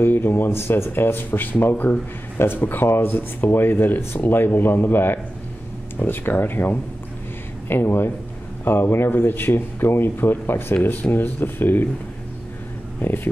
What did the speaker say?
And one says S for smoker. That's because it's the way that it's labeled on the back of this guy right here. Anyway, whenever that you go and you put, like I say, this one is the food. If you